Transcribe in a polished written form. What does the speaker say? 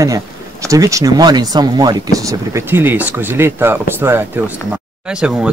Številčni umori in samomori, ki so se pripetili skozi leta obstoja te ustanove. Zdaj se bomo.